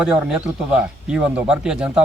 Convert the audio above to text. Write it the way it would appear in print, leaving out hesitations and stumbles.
ಮೋದಿ ಅವರ ನೇತೃತ್ವದ ಈ ಒಂದು ಭಾರತೀಯ ಜನತಾ.